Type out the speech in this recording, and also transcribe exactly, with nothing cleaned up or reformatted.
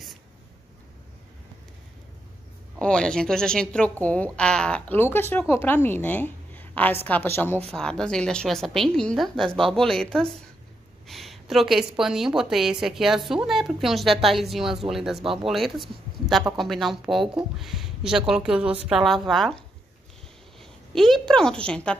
Olha, gente, hoje a gente trocou, a Lucas trocou pra mim, né? As capas de almofadas, ele achou essa bem linda, das borboletas. Troquei esse paninho, botei esse aqui azul, né? Porque tem uns detalhezinhos azul ali das borboletas, dá pra combinar um pouco. Já coloquei os outros pra lavar. E pronto, gente, tá.